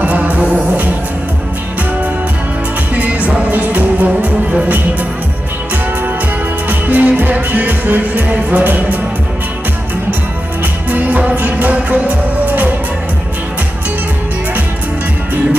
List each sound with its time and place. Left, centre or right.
0.0 s music: right
2.9 s music: right
6.7 s music: right
10.9 s music: right